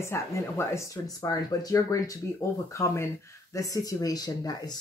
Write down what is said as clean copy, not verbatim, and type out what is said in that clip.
Is happening and what is transpiring, but you're going to be overcoming the situation that is.